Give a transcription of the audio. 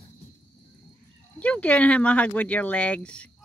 You giving him a hug with your legs.